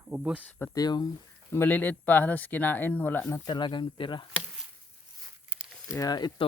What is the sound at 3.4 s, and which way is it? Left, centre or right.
Speech, left.